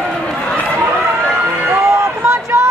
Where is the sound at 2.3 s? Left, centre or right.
Right.